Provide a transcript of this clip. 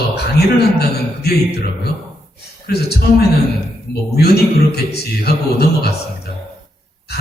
강의를 한다는 그게 있더라고요. 그래서 처음에는 뭐 우연히 그렇겠지 하고 넘어갔습니다.